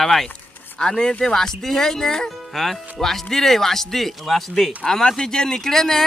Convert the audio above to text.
ભાઈ. અને તે વાસદી હે ને? હા. વાસદી રે, વાસદી. વાસદી. આમાંથી જે નીકળે ને.